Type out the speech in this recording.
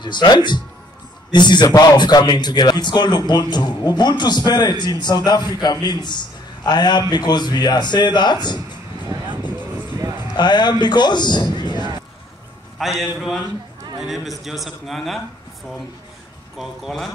Right? This is a power of coming together. It's called Ubuntu. Ubuntu spirit in South Africa means I am because we are. Say that. I am because. Hi everyone, my name is Joseph Nganga from Coca-Cola.